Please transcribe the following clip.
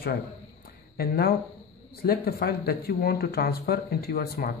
Drive. And now select the file that you want to transfer into your smart.